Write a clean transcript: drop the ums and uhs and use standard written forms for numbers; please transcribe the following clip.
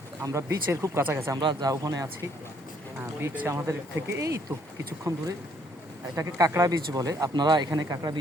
আমরা বিচের খুব কাছাকাছি, আমরা ঝাউবনে আছি। বিচ আমাদের থেকে এই তো কিছুক্ষণ দূরে। এটাকে কাঁকড়া বিচ বলে। আপনারা এখানে কাঁকড়া বিচ।